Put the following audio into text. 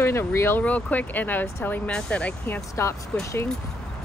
Doing a reel real quick, and I was telling Matt that I can't stop squishing.